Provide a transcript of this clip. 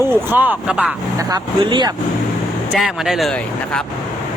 ตู้คอกกระบะนะครับพื้นเรียบ แจ้งมาได้เลยนะครับ